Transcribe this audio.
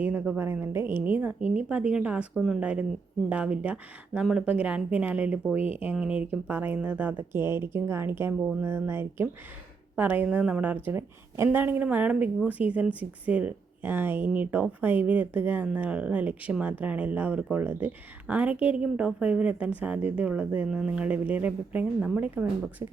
എന്നൊക്കെ പറയുന്നുണ്ട്. ഇനിയിപ്പോൾ അധികം ടാസ്ക്കൊന്നും ഉണ്ടാവില്ല. നമ്മളിപ്പോൾ ഗ്രാൻഡ് ഫിനാലയിൽ പോയി എങ്ങനെയായിരിക്കും പറയുന്നത്, അതൊക്കെയായിരിക്കും കാണിക്കാൻ പോകുന്നതെന്നായിരിക്കും പറയുന്നത് നമ്മുടെ അർജുനൻ. എന്താണെങ്കിലും മലയാളം big boss season 6-ൽ ഇനി ടോപ്പ് 5-ൽ എത്തുക എന്നുള്ള ലക്ഷ്യം മാത്രമാണ് എല്ലാവർക്കും ഉള്ളത്. ആരൊക്കെയായിരിക്കും ടോപ്പ് 5-ൽ എത്താൻ സാധ്യതയുള്ളത് എന്ന് നിങ്ങളുടെ വിലയേറിയ അഭിപ്രായങ്ങൾ നമ്മുടെ കമൻറ്റ് ബോക്സിൽ.